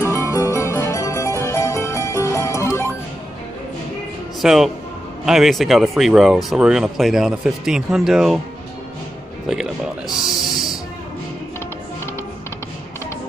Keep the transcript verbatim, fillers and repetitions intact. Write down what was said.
So I basically got a free row, so we're gonna play down to fifteen hundo. I get a bonus.